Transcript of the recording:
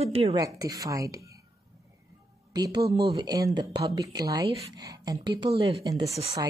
Be rectified. People move in the public life and people live in the society.